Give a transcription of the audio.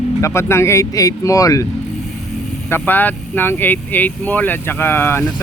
Tapat ng 88 Mall. Tapat ng 88 Mall at saka ano to?